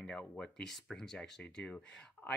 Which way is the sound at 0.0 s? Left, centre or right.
Centre.